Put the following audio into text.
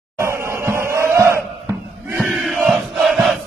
Miloš danas.